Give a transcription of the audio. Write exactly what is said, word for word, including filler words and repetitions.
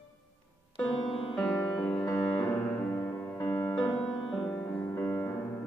(no speech)